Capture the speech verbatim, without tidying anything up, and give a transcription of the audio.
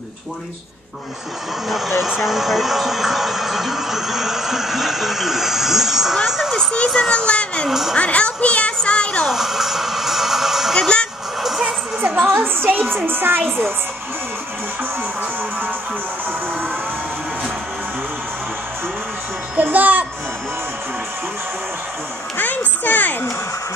Mid-twenties. Not the sound part. Welcome to season eleven on L P S Idol. Good luck, contestants of all shapes and sizes. Good luck. I'm Sun.